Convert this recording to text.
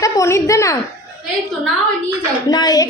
একটা পনির দে না। এই তো, না, নিয়ে যাও। না।